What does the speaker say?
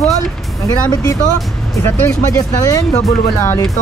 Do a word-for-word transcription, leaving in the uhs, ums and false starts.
Wall, ang ginamit dito is a Trinx Majest na rin, double wall alloy ito.